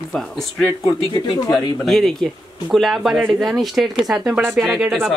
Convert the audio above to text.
Straight kurti कितनी प्यारी बनाई। ये देखिए गुलाब वाला डिजाइन स्ट्रेट के साथ में बड़ा प्यारा गेटअप।